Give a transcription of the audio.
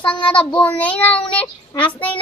सँग त बोल्नै नआउने, हाँस्नै।